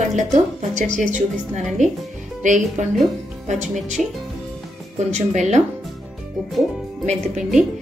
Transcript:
పండ్లతో పచ్చడి చేసి చూపిస్తున్నానండి. రేగి పండ్లు, పచ్చిమిర్చి, కొంచెం బెల్లం, ఉప్పు, మెంతిపిండి.